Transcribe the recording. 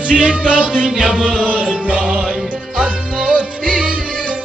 کتھ نٮ۪بر درٛاے۔ ادنو تیٖرِ۔